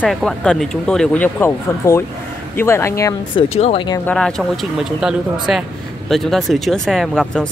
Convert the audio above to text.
Xe các bạn cần thì chúng tôi đều có nhập khẩu phân phối. Như vậy là anh em sửa chữa hoặc anh em gara trong quá trình mà chúng ta lưu thông xe, rồi chúng ta sửa chữa xe mà gặp dòng.